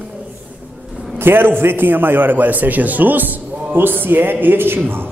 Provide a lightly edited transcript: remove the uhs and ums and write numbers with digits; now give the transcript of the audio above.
Quero ver quem é maior agora, se é Jesus ou se é este irmão.